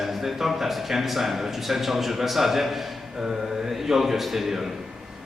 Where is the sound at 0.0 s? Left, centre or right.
Centre.